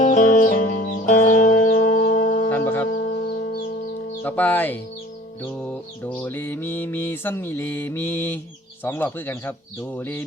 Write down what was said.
ลาซอลลา ทันปะครับ ต่อไป โดโดเรมีมีซอนมีเรมีสองรอบเพื่อกันครับ โดเร